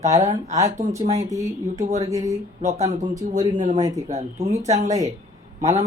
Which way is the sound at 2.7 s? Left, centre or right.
Right.